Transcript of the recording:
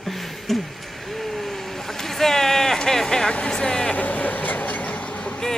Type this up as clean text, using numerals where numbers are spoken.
はっきりせー、はっきりせー。オッケー。